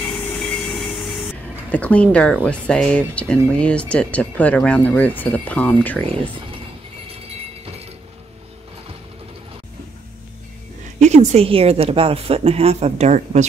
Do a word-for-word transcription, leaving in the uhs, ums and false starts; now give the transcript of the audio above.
The clean dirt was saved and we used it to put around the roots of the palm trees. You can see here that about a foot and a half of dirt was